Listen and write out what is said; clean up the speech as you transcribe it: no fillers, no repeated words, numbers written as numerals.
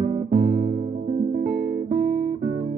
(no speech)